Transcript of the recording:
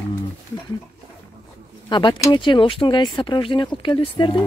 А Баткенге чейин Оштун ГАИси сопровождение кылып келдиби сиздерди?